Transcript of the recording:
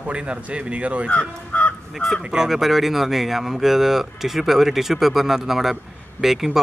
പൊടി നിറച്ച് വിനീഗർ ഒഴിച്ച് നെക്സ്റ്റ് പരിപാടി എന്ന് പറഞ്ഞു കഴിഞ്ഞാൽ നമുക്കത് ഒരു ടിഷ്യൂ പേപ്പറിനകത്ത് നമ്മുടെ ബേക്കിംഗ്.